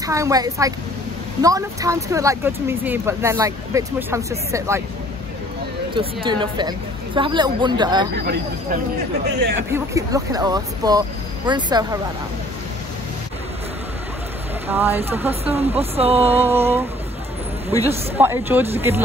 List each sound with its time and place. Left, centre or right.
0.0 s speech: centre
5.9 s speech: centre
9.2 s speech: right
9.7 s speech: centre
14.7 s speech: centre
15.2 s speech: right
16.3 s speech: centre
18.1 s speech: centre